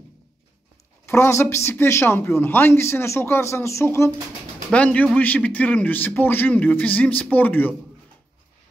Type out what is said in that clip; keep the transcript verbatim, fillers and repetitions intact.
Fransa bisiklet şampiyonu. Hangisine sokarsanız sokun ben diyor bu işi bitiririm diyor. Sporcuyum diyor. Fiziğim spor diyor.